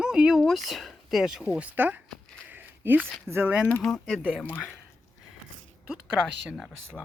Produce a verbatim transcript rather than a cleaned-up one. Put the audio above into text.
Ну і ось теж хоста із зеленого едема. Тут краще наросла.